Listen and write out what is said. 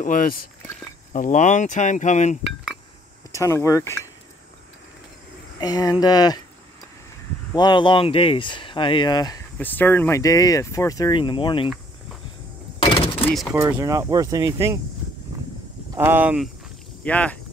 It was a long time coming, a ton of work, and a lot of long days. I was starting my day at 4:30 in the morning. These cores are not worth anything. Yeah.